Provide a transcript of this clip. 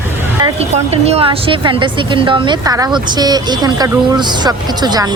আর কি কন্টিনিউ আসে ফ্যান্টাসি কিংডমে, তারা হচ্ছে এখানকার রুলস সব কিছু জানে।